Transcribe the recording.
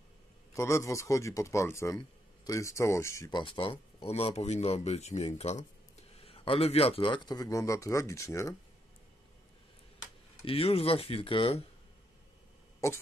To ledwo schodzi pod palcem. To jest w całości pasta. Ona powinna być miękka. Ale wiatrak to wygląda tragicznie. I już za chwilkę.